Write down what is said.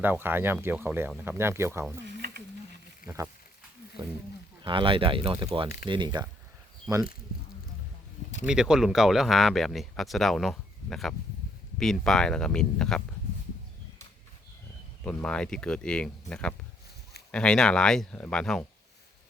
เดาขายย่ามเกี่ยวเขาวแล้วนะครับย่ามเกี่ยวเขาว นะครับ เพิ่นหารายได้เนาะแต่ก่อนนี่ก็ มัน มีแต่คนรุ่นเก่าแล้วหาแบบนี้ผักสะเดาเนาะนะครับ ปีนป่ายแล้วก็มินนะครับ ต้นไม้ที่เกิดเองนะครับ ให้หน้าหลายบ้านเฮา